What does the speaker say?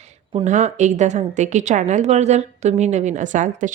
पुन्हा एकदा सांगते की चॅनलवर जर तुम्ही नवीन असाल तर.